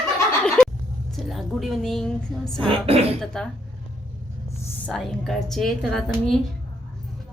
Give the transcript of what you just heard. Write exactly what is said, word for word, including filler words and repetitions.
चला, good evening. सहा वाजलेत आता सायंकाळचे. तर आता मी.